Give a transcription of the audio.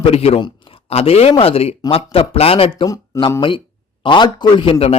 பெறுகிறோம். அதே மாதிரி மற்ற பிளானட்டும் நம்மை ஆட்கொள்கின்றன.